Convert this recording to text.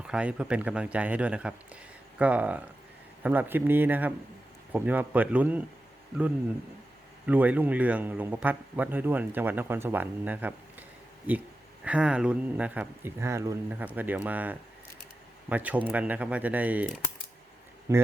ใครเพื่อเป็นกำลังใจให้ด้วยนะครับ ก็ สำหรับคลิปนี้นะครับ ผมจะมาเปิดลุ้นรุ่น รวยรุ่งเรืองหลวงพ่อพัดวัดห้วยด้วนจังหวัดนครสวรรค์นะครับ อีก 5 ลุ้นนะครับ อีก 5 ลุ้นนะครับ ก็เดี๋ยว มาชมกันนะครับ ว่าจะได้ เนื้อ